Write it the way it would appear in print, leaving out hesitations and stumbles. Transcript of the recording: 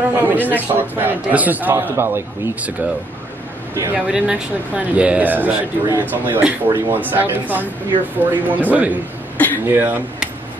I don't know, we didn't actually plan a date. This was talked about like weeks ago. Yeah, we didn't actually plan a date. Yeah. We should do that. It's only like 41 seconds. That'll be fun. You're 41 seconds. Yeah.